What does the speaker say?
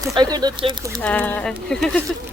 I got a joke.